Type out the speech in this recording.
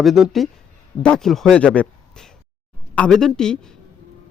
আবেদনটি দাখিল হয়ে যাবে। আবেদনটি।